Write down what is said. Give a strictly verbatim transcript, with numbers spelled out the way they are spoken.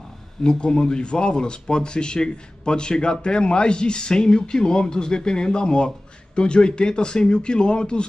no comando de válvulas pode, ser, pode chegar até mais de cem mil quilômetros, dependendo da moto. Então de oitenta a cem mil quilômetros.